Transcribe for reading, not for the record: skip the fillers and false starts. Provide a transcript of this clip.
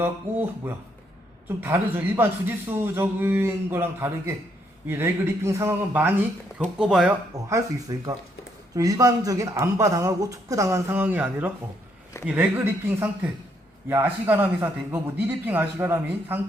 갖고 뭐야, 좀 다르죠. 일반 주짓수적인 거랑 다르게 이 leg reaping 상황은 많이 겪어봐야 할 수 있어요. 그러니까 좀 일반적인 armbar 당하고 choke 당한 상황이 아니라 이 leg reaping 상태, 이 아시가라미 상태, 이거 뭐 knee reaping 아시가라미 상태.